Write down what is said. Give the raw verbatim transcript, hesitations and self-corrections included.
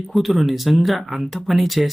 కూతురు నిజంగా అంత పని.